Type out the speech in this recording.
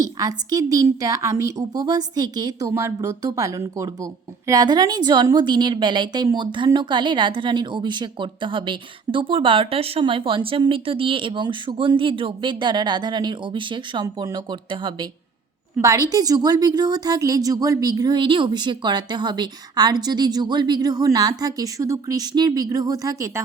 আজকের দিনটা আমি উপবাস থেকে তোমার ব্রত পালন করব। রাধারানীর জন্মদিনের বেলায় তাই মধ্যাহ্নকালে রাধারানীর অভিষেক করতে হবে। দুপুর 12টার সময় পঞ্চামৃত দিয়ে এবং সুগন্ধি দ্রব্যের দ্বারা রাধারানীর অভিষেক সম্পন্ন করতে হবে। বাড়িতে যুগল বিগ্রহ থাকলে যুগল বিগ্রহেরই অভিষেক করাতে হবে। আর যদি যুগল বিগ্রহ না থাকে, শুধু কৃষ্ণের বিগ্রহ থাকে,